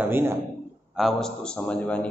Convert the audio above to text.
વિના આ વસ્તુ સમજવાની.